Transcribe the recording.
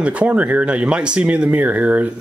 In the corner here, now you might see me in the mirror here.